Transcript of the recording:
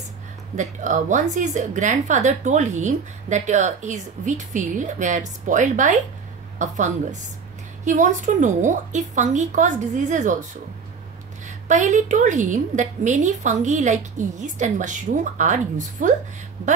That once his grandfather told him that his wheat field were spoiled by a fungus. He wants to know if fungi cause diseases also. Paheli told him that many fungi like yeast and mushroom are useful, but